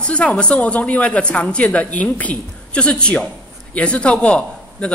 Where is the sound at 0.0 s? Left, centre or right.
Centre.